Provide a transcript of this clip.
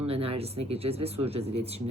Enerjisine gireceğiz ve soracağız iletişimleri.